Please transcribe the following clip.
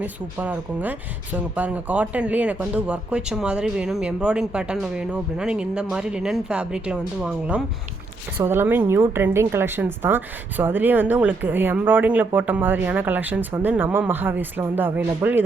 சூப்பராக இருக்குங்க. ஸோ இங்கே பாருங்கள், காட்டன்லேயே எனக்கு வந்து ஒர்க் வச்ச மாதிரி வேணும், எம்ப்ராய்டிங் பேட்டர்னில் வேணும் அப்படின்னா நீங்கள் இந்த மாதிரி லினன் ஃபேப்ரிக்கில் வந்து வாங்கலாம். ஸோ அதெல்லாமே new trending collections தான். ஸோ அதுலேயே வந்து உங்களுக்கு எம்ப்ராய்டிங்கில் போட்ட மாதிரியான கலெக்ஷன்ஸ் வந்து நம்ம மகாவேஸில் வந்து அவைலபிள். இது.